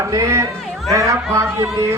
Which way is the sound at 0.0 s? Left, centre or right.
Right.